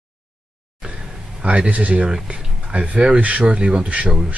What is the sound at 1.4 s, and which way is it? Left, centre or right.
Speech, right.